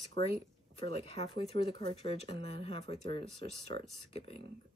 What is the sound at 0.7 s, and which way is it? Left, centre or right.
Speech, left.